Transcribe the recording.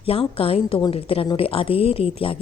ಯಾವ ಕಾಯಿನ್ ತೊಗೊಂಡಿರ್ತೀರ ನೋಡಿ, ಅದೇ ರೀತಿಯಾಗಿ.